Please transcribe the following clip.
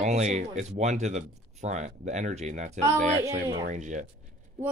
It's one to the front, the energy, and that's it. Oh, they actually haven't arranged yet.